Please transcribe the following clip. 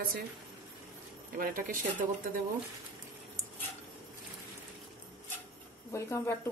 আছে। এবার এটাকে সেদ্ধ করতে দেব। Welcome back to.